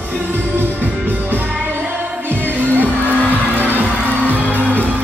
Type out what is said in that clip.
I love you.